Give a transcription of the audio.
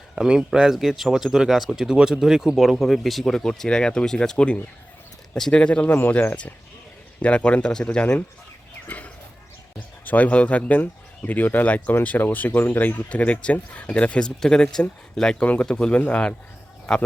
আমি প্রায় আজকে 6 বছর ধরে গাছ করছি, 2 বছর ধরেই খুব বড়োভাবে বেশি করে করছি, এর আগে এত বেশি গাছ করিনি। তা শীতের গাছে একটা আলাদা মজা আছে, যারা করেন তারা সেটা জানেন। সবাই ভালো থাকবেন। ভিডিওটা like comment share অবশ্যই করবেন যারা ইউটিউব থেকে দেখছেন, আর যারা ফেসবুক থেকে দেখছেন লাইক কমেন্ট করতে ভুলবেন। আর।